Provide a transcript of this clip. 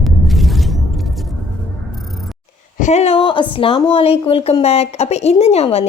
Hello, അസ്സലാമു അലൈക്കും, welcome back. അപ്പോൾ ഇന്ന് ഞാൻ